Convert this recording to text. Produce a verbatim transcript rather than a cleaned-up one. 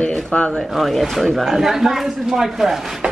The closet. Oh yeah, it's really bad. None of this is my crap.